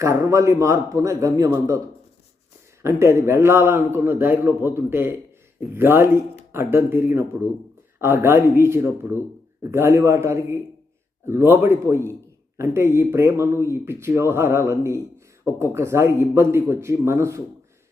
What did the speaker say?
కర్వలి మార్పున గమ్యమందదు. అంటే అది వెళ్ళాలనుకున్న దారిలో పోతుంటే గాలి అడ్డం తిరిగినప్పుడు, ఆ గాలి వీచినప్పుడు గాలివాటానికి లోబడిపోయి, అంటే ఈ ప్రేమలు ఈ పిచ్చి వ్యవహారాలన్నీ ఒక్కొక్కసారి ఇబ్బందికి వచ్చి మనసు